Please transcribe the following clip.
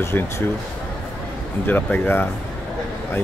Gentil, onde irá pegar a